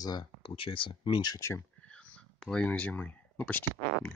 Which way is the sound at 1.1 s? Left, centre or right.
Left.